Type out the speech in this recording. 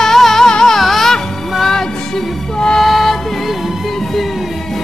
ما عادش فاضل كتير.